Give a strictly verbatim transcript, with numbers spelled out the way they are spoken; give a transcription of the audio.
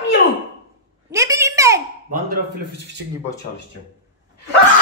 Ne bileyim ben. Bandıra fili fıçı fıçı gibi çalışacağım.